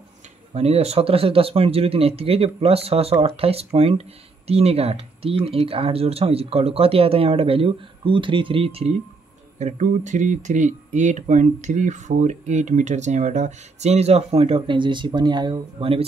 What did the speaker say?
भनेको 1710.03 यत्तिकै थियो, प्लस 628.318, 318 जोड्छौँ, is equal to कति आयो त यहाँबाट भ्याल्यु? 2333 र 2338.348 meter चाहिँ यहाँबाट change of point of tangency पनि आयो। भनेपछि।